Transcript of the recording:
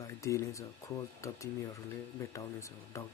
दिइनेछ, खोज त तिमीहरूले भेट्टाउनेछौ।